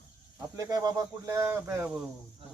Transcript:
आपले काय बाबा कुठल्या?